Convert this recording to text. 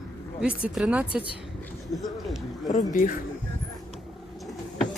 213 пробіг.